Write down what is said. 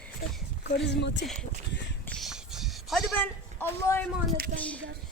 Karizmatik. Hadi ben Allah'a emanet, ben gider.